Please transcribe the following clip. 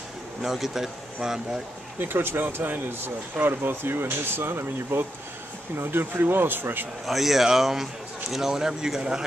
You know, get that line back. I think Coach Valentine is proud of both you and his son. I mean, you're both, you know, doing pretty well as freshmen. Oh, yeah. You know, whenever you got a high